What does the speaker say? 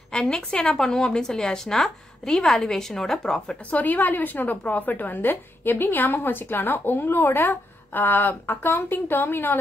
And next என்ன பண்ணுவோம் அப்படின்னு சொல்லியாச்சுன்னா ரீவேல்யூவேஷனோட ப்ராஃபிட். ஸோ ரீவேல்யூவேஷனோட ப்ராஃபிட் வந்து எப்படி ஞாபகம் வச்சுக்கலாம்னா உங்களோட அக்கவுண்டிங் டெர்மினாலஜி.